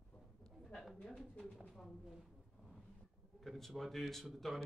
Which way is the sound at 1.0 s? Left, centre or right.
Centre.